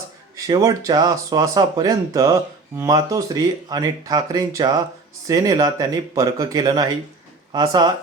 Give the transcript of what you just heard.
शेवटच्या श्वासापर्यंत मातोश्री आणि ठाकरेंच्या सेनेला त्यांनी परकं केलं नाही. असा.